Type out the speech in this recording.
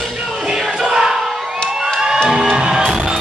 Doing here?